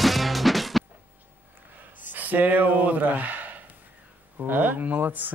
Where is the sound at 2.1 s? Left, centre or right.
Right.